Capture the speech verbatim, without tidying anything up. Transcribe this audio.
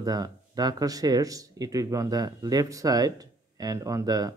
The darker shades, it will be on the left side, and on the